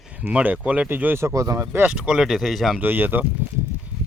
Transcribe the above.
મળે. ક્વોલિટી જોઈ શકો તમે, બેસ્ટ ક્વોલિટી થઈ છે આમ જોઈએ તો.